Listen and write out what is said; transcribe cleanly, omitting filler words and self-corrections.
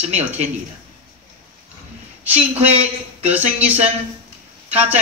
是没有天理的。幸亏葛生医生他在。